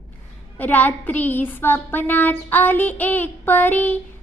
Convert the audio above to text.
रात्री स्वप्नात आली एक परी.